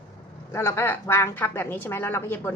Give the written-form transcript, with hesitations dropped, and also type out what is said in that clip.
แล้วเราก็วางทับแบบนี้ใช่ไหมแล้วเราก็เย็บบน